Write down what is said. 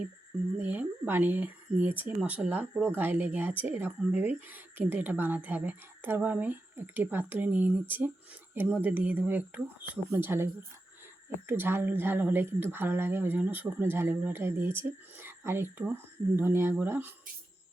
ইয়ে বানিয়ে নিয়েছি, মশলা পুরো গায়ে লেগে আছে, এরকম ভেবেই কিন্তু এটা বানাতে হবে। তারপর আমি একটি পাত্রে নিয়ে নিচ্ছি, এর মধ্যে দিয়ে দেবো একটু শুকনো ঝালের গুঁড়া। একটু ঝাল ঝাল হলে কিন্তু ভালো লাগে, ওই জন্য শুকনো ঝালের গুঁড়াটাই দিয়েছি। আর একটু ধনিয়া গুঁড়া।